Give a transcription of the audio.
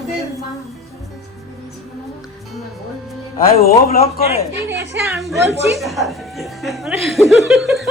আরে ও ব্লগ করে। একদিন এসে আমি বলছি।